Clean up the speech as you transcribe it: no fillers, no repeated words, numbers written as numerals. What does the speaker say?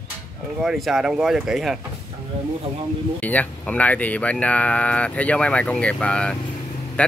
Đóng gói đi xa đóng gói cho kỹ ha. Mua thùng không đi mua. Nha. Hôm nay thì bên Thế giới máy may công nghiệp Tết.